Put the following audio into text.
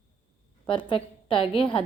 ಪರ್ಫೆಕ್ಟಾಗಿ.